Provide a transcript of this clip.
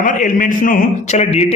Elements ను చాలా detail.